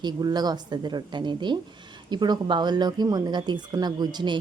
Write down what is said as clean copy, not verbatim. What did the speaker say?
గుల్లగా వస్తుంది రొట్టె అనేది. ఇప్పుడు ఒక బౌల్లోకి ముందుగా తీసుకున్న గుజ్జుని.